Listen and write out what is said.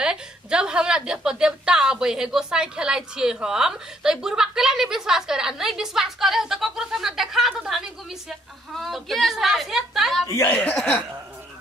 जब हमरा देह पर देवता अबै है, गोसाई खेलाइ छियै हम, तऽ ई बुढ़बा केला नहि विश्वास करे? आ नहि विश्वास करे है तऽ ककरो से हमरा देखा दो धामी गुमी से। हां, तब तऽ विश्वास हेतै। या।